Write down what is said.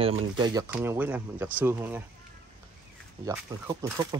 Mình chơi giật không nha quý nè, mình giật xương không nha, giật từng khúc từng khúc.